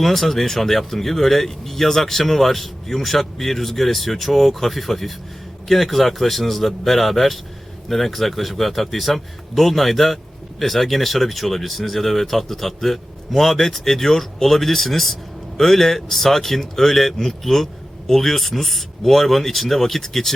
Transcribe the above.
Kullanırsanız benim şu anda yaptığım gibi böyle yaz akşamı var, yumuşak bir rüzgar esiyor, çok hafif hafif. Gene kız arkadaşınızla beraber, neden kız arkadaşı bu kadar taktıysam, Dolunay'da mesela gene şarap içiyor olabilirsiniz ya da böyle tatlı tatlı muhabbet ediyor olabilirsiniz. Öyle sakin, öyle mutlu oluyorsunuz bu arabanın içinde vakit geçir.